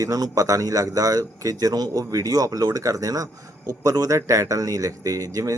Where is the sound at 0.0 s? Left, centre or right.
Right.